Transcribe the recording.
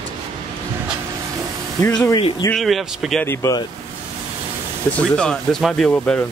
Usually we have spaghetti, but this might be a little better than